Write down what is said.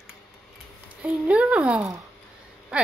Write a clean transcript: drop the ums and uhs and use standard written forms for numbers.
I know.